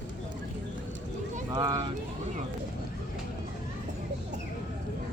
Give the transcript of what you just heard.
Bah, ouais, bah.